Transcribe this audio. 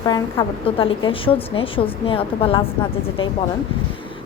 পারেন খাদ্য তালিকায় সজনে অথবা লাজনা, যে যেটাই বলেন।